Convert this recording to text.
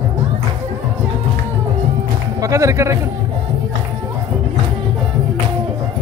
పక్కన ఇక్కడ.